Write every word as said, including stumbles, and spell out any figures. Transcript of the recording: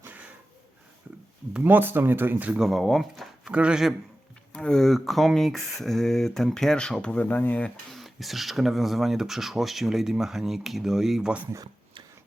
Mocno mnie to intrygowało. W każdym razie y, komiks, y, ten pierwsze opowiadanie jest troszeczkę nawiązywanie do przeszłości Lady Mechaniki, do jej własnych.